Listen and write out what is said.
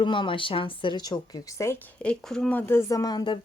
Kurumama şansları çok yüksek. Kurumadığı zaman da